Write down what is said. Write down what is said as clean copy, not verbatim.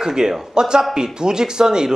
크게요? 어차피 두 직선이 이루는